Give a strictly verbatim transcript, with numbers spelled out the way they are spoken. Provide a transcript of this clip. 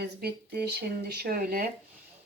Bitti. Şimdi şöyle.